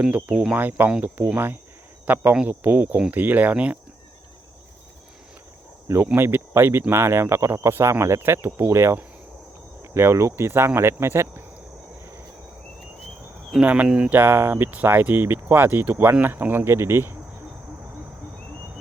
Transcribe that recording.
นทุกภูไม้ปองทุกภูไม้ถ้าปองทุกภูคงถีแล้วเนี่ย ลูกไม่บิดไปบิดมาแล้วเราก็สร้างเมล็ดเสร็จทุกภูแล้ว แล้วลูกที่สร้างเมล็ดไม่เสร็จ นะมันจะบิดซ้ายทีบิดขวาทีทุกวันนะต้องสังเกตดีๆ